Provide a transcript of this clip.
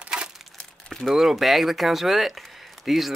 The little bag that comes with it, these are